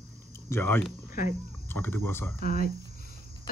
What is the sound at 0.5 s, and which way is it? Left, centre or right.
Speech, centre.